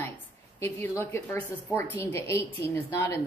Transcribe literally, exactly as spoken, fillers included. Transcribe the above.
If you look at verses fourteen to eighteen, is not in